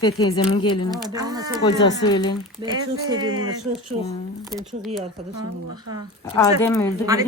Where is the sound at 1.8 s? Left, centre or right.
Centre.